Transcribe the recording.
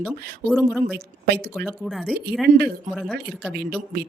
ஒரு முறம் வைத்துக் கொள்ளக்கூடாது. 2 முறங்கள் இருக்க வேண்டும்.